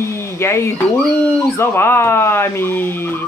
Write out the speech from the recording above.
Я иду за вами.